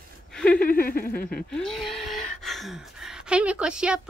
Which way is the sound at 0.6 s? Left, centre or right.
Left.